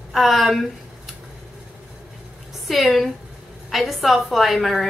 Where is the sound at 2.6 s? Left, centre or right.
Centre.